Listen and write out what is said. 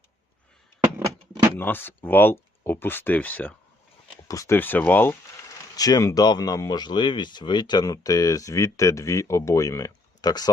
У нас вал опустився. Опустився вал, чим дав нам можливість витягнути звідти дві обойми. Так.